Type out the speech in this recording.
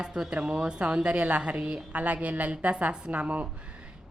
స్తోత్రము, సౌందర్య లహరి, అలాగే లలితా సహస్రనామం.